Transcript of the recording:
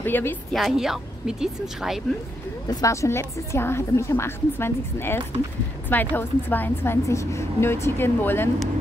Aber ihr wisst ja hier, mit diesem Schreiben, das war schon letztes Jahr, hat er mich am 28.11.2022 nötigen wollen.